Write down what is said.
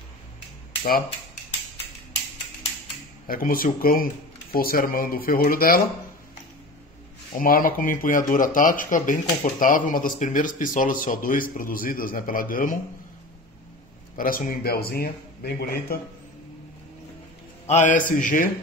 Tá? É como se o cão fosse armando o ferrolho dela. Uma arma com uma empunhadura tática, bem confortável, uma das primeiras pistolas CO2 produzidas, né, pela Gamo. Parece uma imbelzinha, bem bonita. ASG.